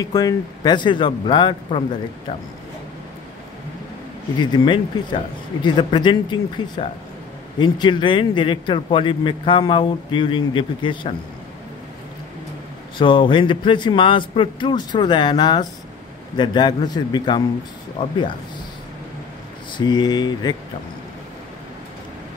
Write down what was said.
Frequent passage of blood from the rectum. It is the main feature. It is the presenting feature. In children, the rectal polyp may come out during defecation. So when the fleshy mass protrudes through the anus, the diagnosis becomes obvious. CA rectum.